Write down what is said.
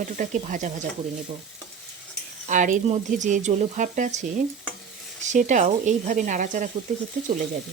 টমেটোটাকে ভাজা ভাজা করে নেব। আর এর মধ্যে যে জলোভাবটা আছে সেটাও এইভাবে নাড়াচাড়া করতে করতে চলে যাবে।